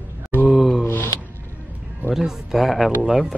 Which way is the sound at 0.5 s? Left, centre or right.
Centre.